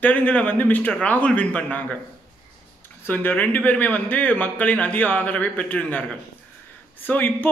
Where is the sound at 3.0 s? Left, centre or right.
Left.